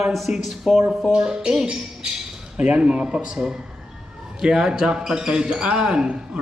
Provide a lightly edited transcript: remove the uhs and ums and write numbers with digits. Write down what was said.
16448. Ayan mga paps, oh. Kaya jackpot kayo dyan.